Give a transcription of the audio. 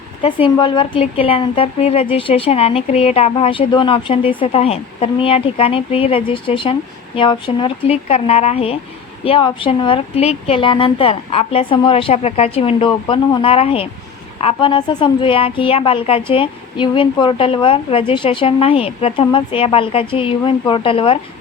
त्या सिम्बॉलवर क्लिक केल्यानंतर pre registration आणि क्रिएट आभा असे दोन ऑप्शन दिसत आहेत. तर मी या ठिकाणी प्री रजिस्ट्रेशन या ऑप्शनवर क्लिक करणार आहे. या ऑप्शनवर क्लिक केल्यानंतर आपल्यासमोर अशा प्रकारची विंडो ओपन होणार आहे. आपण असं समजूया की या बालकाचे युविन पोर्टलवर रजिस्ट्रेशन नाही, प्रथमच या बालकाची युविन पोर्टलवर.